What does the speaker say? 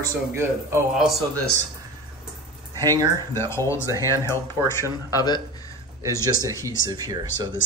So good. Oh, also this hanger that holds the handheld portion of it is just adhesive here. So the